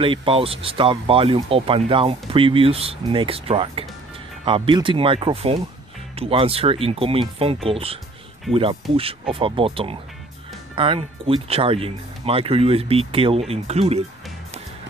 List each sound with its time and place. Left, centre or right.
0.0 s speech: right